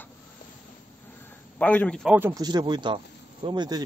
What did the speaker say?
빵이 좀 이렇게, 좀 부실해 보인다. 그러면 되지.